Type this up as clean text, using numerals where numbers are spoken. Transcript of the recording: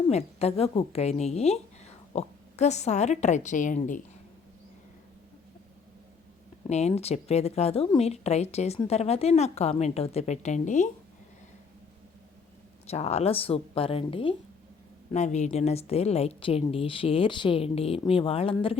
మెత్తగా కుక్ అయినాయి. ఒక్కసారి ట్రై చేయండి. నేను చెప్పేది కాదు, మీరు ట్రై చేసిన తర్వాతే నాకు కామెంట్ అవుతే పెట్టండి. చాలా సూపర్ అండి. నా వీడియో నచ్చితే లైక్ చేయండి, షేర్ చేయండి, మీ వాళ్ళందరికీ.